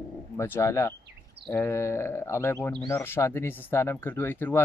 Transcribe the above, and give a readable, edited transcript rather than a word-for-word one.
مەجالە. ئەڵێ بۆ نمونە ڕشاندنی زستانەم کردووە، ئیتر.